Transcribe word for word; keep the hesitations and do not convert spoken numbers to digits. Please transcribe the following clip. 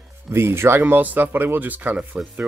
The Dragon Ball stuff, but I will just kind of flip through.